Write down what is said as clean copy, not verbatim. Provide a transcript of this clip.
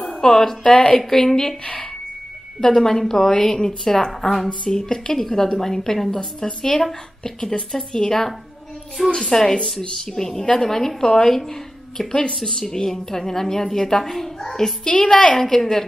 Forte, e quindi da domani in poi inizierà, anzi, perché dico da domani in poi, non da stasera? Perché da stasera ci sarà il sushi, quindi da domani in poi, che poi il sushi rientra nella mia dieta estiva e anche invernale.